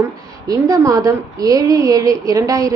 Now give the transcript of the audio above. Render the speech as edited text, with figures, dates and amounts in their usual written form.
இந்த மாதம் 7/7.